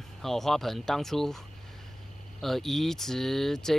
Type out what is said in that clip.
花盆当初移植这。